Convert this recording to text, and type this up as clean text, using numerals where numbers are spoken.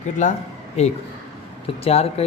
કેટલા? એક. તો ચાર કઈ?